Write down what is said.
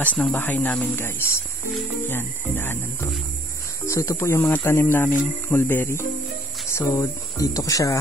Ng bahay namin, guys. Yan, daanan po. So ito po yung mga tanim namin mulberry. So dito ko siya.